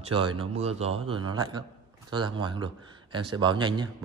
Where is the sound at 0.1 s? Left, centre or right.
Centre.